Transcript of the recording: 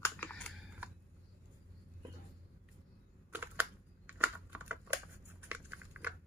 (no speech)